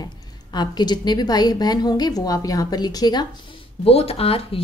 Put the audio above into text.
आपके जितने भी भाई बहन होंगे वो आप यहाँ पर लिखिएगा। Both are.